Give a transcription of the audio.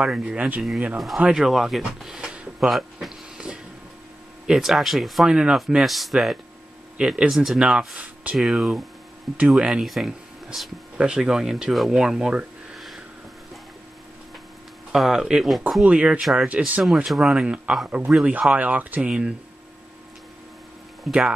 Into your engine, you're gonna hydrolock it, but it's actually a fine enough mist that it isn't enough to do anything, especially going into a warm motor. It will cool the air charge. It's similar to running a really high octane gas.